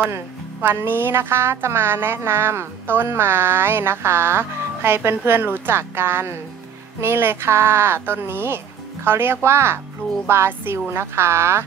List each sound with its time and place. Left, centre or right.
0.1 s a woman's voice: right